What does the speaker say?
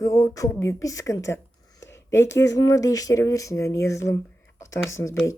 Bu çok büyük bir sıkıntı. Belki yazılımla değiştirebilirsiniz. Yani yazılım atarsınız belki.